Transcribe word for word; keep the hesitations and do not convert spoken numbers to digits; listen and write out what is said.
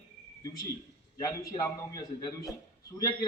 दिवशी, ज्या दिवशी रामनवमी असेल त्या दिवशी सूर्यकिरण.